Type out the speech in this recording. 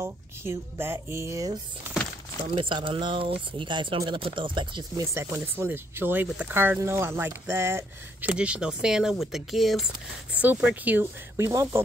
Cute that is. So don't miss out on those. You guys know I'm going to put those back. Just give me a second. This one is Joy with the cardinal. I like that. Traditional Santa with the gifts. Super cute. We won't go